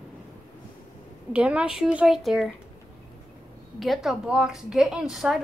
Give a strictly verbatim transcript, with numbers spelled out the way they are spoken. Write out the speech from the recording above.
Get my shoes right there. Get the box. Get inside.